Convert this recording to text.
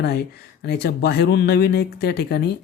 आहे आणि याच्या बाहेरून नवीन एक त्या ठिकाणी.